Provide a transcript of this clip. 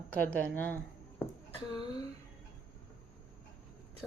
ಕದನ.